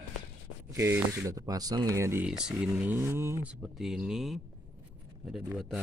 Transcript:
Oke, ini sudah terpasang ya di sini seperti ini. Ada dua.